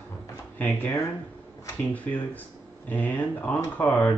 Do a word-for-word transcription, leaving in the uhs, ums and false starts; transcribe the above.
Hank Aaron, King Felix, and on card,